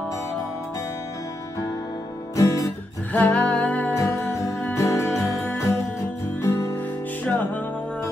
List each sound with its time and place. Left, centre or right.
2.3 s guitar: left
3.1 s music: centre
3.9 s music: left
7.2 s music: centre